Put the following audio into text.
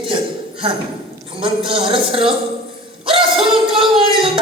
ನಮ್ಮಂತ ಅರಸರು ಅರಸ ಮಕ್ಕಳು ಮಾಡಿದ.